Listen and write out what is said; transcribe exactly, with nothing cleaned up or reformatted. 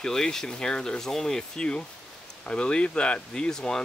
Population here, there's only a few. I believe that these ones